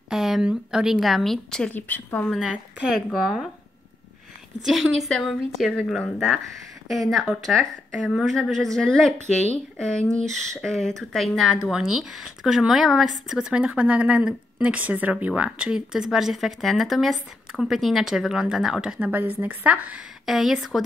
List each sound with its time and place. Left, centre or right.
0.1 s speech: centre
1.7 s speech: left
2.4 s speech: centre
3.1 s speech: centre
4.6 s speech: centre
11.7 s speech: centre
13.5 s speech: centre
19.1 s a woman's voice: right
20.2 s speech: centre